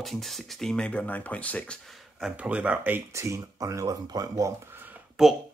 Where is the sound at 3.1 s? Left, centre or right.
Right.